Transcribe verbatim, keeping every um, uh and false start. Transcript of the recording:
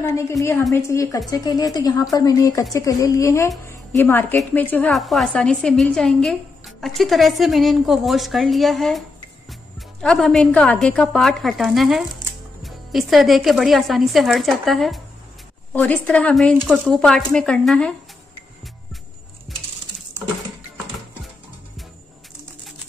बनाने के लिए हमें चाहिए कच्चे केले। तो यहाँ पर मैंने ये कच्चे केले लिए हैं। ये मार्केट में जो है आपको आसानी से मिल जाएंगे। अच्छी तरह से मैंने इनको वॉश कर लिया है। अब हमें इनका आगे का पार्ट हटाना है। इस तरह देख के बड़ी आसानी से हट जाता है। और इस तरह हमें इनको टू पार्ट में करना है।